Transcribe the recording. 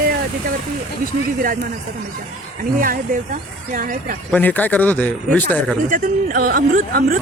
ज्याच्यावरती विष्णूजी विराजमान असतात हमेशा. आणि हे आहेत देवता, हे आहेत राक्षस. पण हे काय करत होते? विष तयार करत होते? ह्याच्यातून अमृत.